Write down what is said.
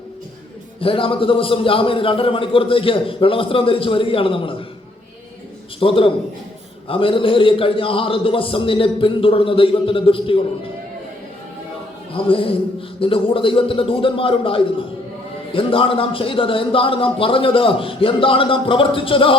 ഏഴാമത്തെ ദിവസം ജാമ്യം 2.5 മണിക്കൂറത്തേക്ക് വെള്ളവസ്ത്രം ധരിച്ച് വരികയാണ് നമ്മൾ. സ്തോത്രം. ആമേൻ. കഴിഞ്ഞ 6 ദിവസം നിന്നെ പിന്തുടർന്ന ദൈവത്തിന്റെ ദൃഷ്ടികളുണ്ട്. ആമേൻ. നിന്റെ കൂടെ ദൈവത്തിന്റെ ദൂതന്മാരുണ്ടായിരുന്നു. എന്താണ് നാം ചെയ്തത്? എന്താണ് നാം പറഞ്ഞത്? എന്താണ് നാം പ്രവർത്തിച്ചത്?